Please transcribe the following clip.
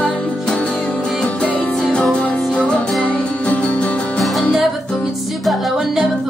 Uncommunicative, what's your name? I never thought you'd stoop that low, I never thought.